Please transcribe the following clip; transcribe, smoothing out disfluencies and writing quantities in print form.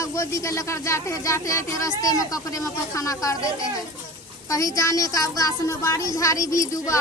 गोदी के लेकर जाते हैं, जाते जाते रास्ते में कपड़े में पैखाना कर देते हैं। कहीं जाने का अवकाश में बाड़ी झाड़ी भी डूबा।